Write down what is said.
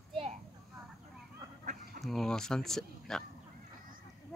Oh, sunset na.